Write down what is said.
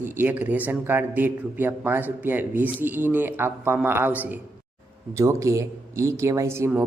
એક ration card દીઠ રૂપિયા 5 વીસીઈને આપવામાં આવશે. જો કે ઈ-કેવાયસી.